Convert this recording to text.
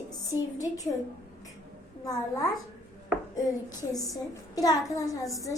Sivri Köknarlar Ülkesi. Bir arkadaşlar size.